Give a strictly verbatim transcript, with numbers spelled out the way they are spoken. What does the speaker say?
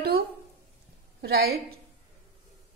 To write.